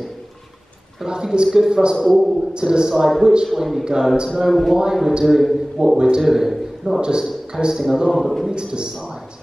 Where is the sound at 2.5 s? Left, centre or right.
Centre.